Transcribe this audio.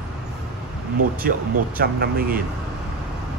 1.150.000.